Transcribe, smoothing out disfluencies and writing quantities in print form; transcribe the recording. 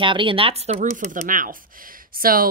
Cavity, and that's the roof of the mouth. So